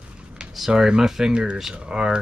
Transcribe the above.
Sorry, my fingers are